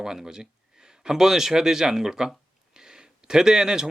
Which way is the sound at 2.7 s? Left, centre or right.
Centre.